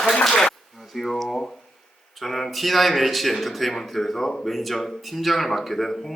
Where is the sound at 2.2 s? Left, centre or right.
Centre.